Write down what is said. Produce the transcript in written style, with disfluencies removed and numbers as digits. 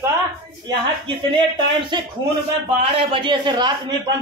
का यहाँ कितने टाइम से खून में 12 बजे से रात में बंद।